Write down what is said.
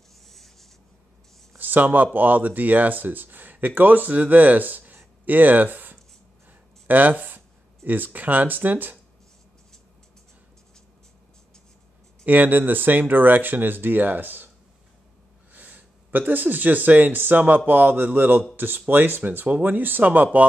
Sum up all the DS's. It goes to this if F is constant and in the same direction as ds. But this is just saying sum up all the little displacements. Well, when you sum up all